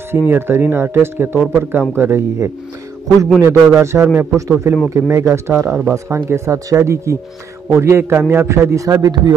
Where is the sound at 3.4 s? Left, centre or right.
Right.